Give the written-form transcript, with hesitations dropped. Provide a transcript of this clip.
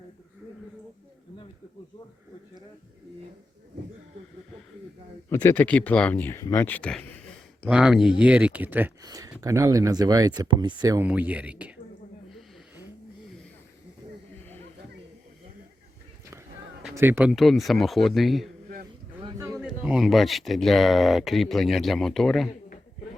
Навіть таку жорстку очерет і йдуть до приток. Оце такі плавні, бачите? Плавні, єрики. Це канали називаються по місцевому єрики. Цей понтон самоходний. Вон, бачите, для кріплення для мотора.